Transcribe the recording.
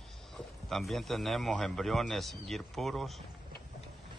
También tenemos embriones Gyr puros.